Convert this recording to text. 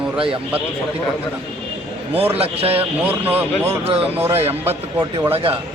380 ಕೋಟಿ ಕೊಡ್ತಾರೆ. 3 ಲಕ್ಷ 380 ಕೋಟಿ ಒಳಗೆ.